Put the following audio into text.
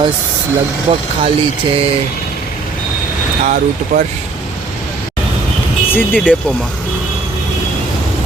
બસ લગભગ ખાલી છે આ રૂટ પર, સીધી ડેપોમાં.